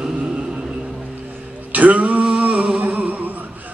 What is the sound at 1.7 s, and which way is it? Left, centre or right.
Male singing, right.